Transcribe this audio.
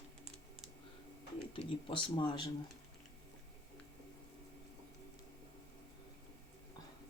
І тоді посмажимо.